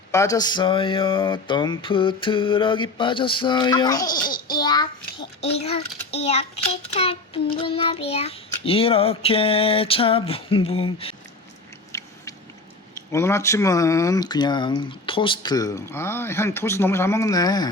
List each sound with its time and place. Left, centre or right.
0.1 s speech: centre
4.2 s a child's voice: left
4.6 s speech: centre
6.1 s child singing: left
11.9 s rodents: centre
13.1 s speech: centre